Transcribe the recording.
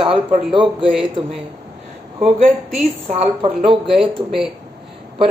साल पर लोग गए तुम्हें, हो गए 30 साल पर लोग गए तुम्हें, पर।